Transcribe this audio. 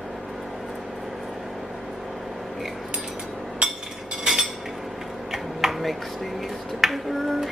Yeah. And then mix these together.